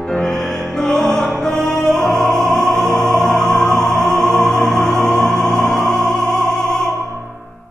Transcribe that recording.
Ninna.